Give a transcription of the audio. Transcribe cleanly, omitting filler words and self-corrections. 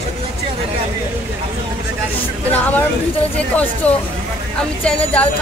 আমার ভিতরে যে কষ্ট, আমি চাই না যার।